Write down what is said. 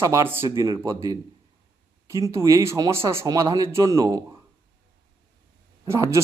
বাড়ছে দিনের পর দিন। কিন্তু এই সমস্যার সমাধানের জন্য রাজ্য।